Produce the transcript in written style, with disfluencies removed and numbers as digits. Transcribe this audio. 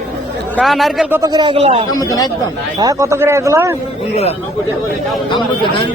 কা নারকেল কত করে এগুলা? হ্যাঁ, কত করে এগুলা?